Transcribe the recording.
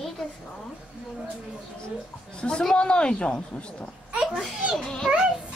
いいですか？進まないじゃん、そしたら。